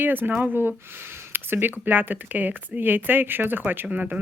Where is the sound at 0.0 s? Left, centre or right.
Right.